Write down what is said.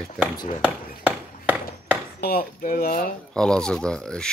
Şəhidlərimizə rəhmət eləsin. Belə. Hal-hazırda.